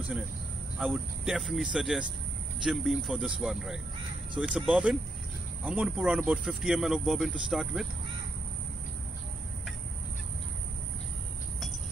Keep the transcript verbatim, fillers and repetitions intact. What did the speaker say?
In it. I would definitely suggest Jim Beam for this one, right? So it's a bourbon. I'm going to put around about fifty milliliters of bourbon to start with.